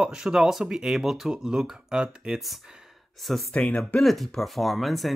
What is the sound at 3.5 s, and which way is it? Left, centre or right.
Speech, centre.